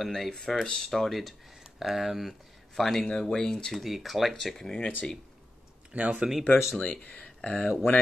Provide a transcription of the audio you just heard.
When they first started finding their way into the collector community. Now, for me personally, when I